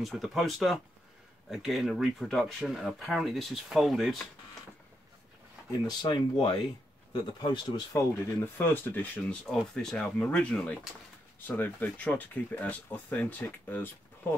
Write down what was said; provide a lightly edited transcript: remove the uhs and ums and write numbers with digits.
With the poster, again a reproduction, and apparently this is folded in the same way that the poster was folded in the first editions of this album originally. So they've tried to keep it as authentic as possible.